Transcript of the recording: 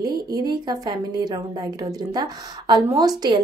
ಇದೀಗ family round ಆಗಿರೋದ್ರಿಂದ almost.